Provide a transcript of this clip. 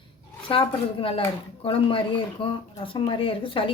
சாப்பிட்றதுக்கு நல்லா இருக்கும். குழம்பு மாதிரியே இருக்கும், ரசம் மாதிரியே இருக்கும். சளி.